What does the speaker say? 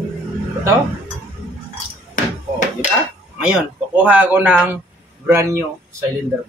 Ito. Oh, di ba? Ngayon, kukuha ako ng brand new cylinder.